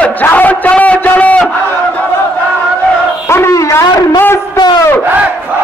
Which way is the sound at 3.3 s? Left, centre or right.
Left.